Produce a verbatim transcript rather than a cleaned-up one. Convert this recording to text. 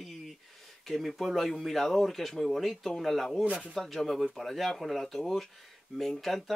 Y que en mi pueblo hay un mirador que es muy bonito, unas lagunas y tal, yo me voy para allá con el autobús, me encanta.